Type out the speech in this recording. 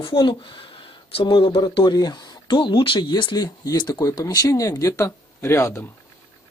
Фону в самой лаборатории, то лучше, если есть такое помещение где-то рядом.